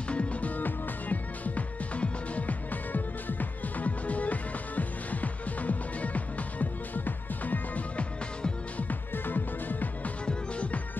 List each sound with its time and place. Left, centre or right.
0.1 s music: left
10.2 s music: left